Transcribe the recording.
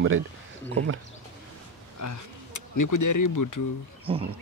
Comrade. Comrade. Ah, ni kujaribu tu.